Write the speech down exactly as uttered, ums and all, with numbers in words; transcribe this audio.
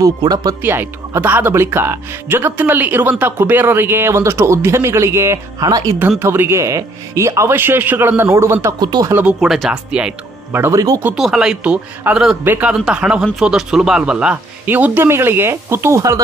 ಕೂಡ ಪತ್ತೆಯಾಯಿತು. ಅದಾದ ಬಳಿಕ ಜಗತ್ತಿನಲ್ಲಿ ಇರುವಂತಹ ಕುಬೇರರಿಗೆ, ಒಂದಷ್ಟು ಉದ್ಯಮಿಗಳಿಗೆ, ಹಣ ಇದ್ದಂಥವರಿಗೆ ಈ ಅವಶೇಷಗಳನ್ನು ನೋಡುವಂಥ ಕುತೂಹಲವೂ ಕೂಡ ಜಾಸ್ತಿ ಆಯಿತು. ಬಡವರಿಗೂ ಕುತೂಹಲ ಇತ್ತು, ಆದರೆ ಅದಕ್ಕೆ ಬೇಕಾದಂಥ ಹಣ ಹೊಂದಿಸೋದಷ್ಟು ಸುಲಭ ಅಲ್ವಲ್ಲ. ಈ ಉದ್ಯಮಿಗಳಿಗೆ ಕುತೂಹಲದ.